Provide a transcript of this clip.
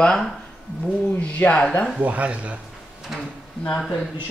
Bujala. Buhaila. Nata il